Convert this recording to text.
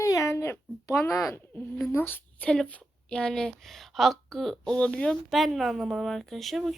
Yani bana nasıl telefon yani hakkı olabiliyor, ben de anlamadım arkadaşlar. Bu